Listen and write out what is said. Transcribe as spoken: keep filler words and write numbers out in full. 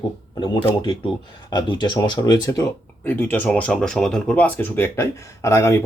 খুব মানে মোটামুটি একটু দুইটা সমস্যা রয়েছে, তো এই দুইটা সমস্যা আমরা সমাধান করবো আজকে, শুধু একটাই। আর আগামী।